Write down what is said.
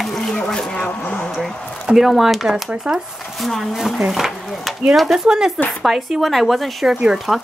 You eat it right now. I'm hungry. You don't want soy sauce? No, I'm really Okay. You know, this one is the spicy one. I wasn't sure if you were talking.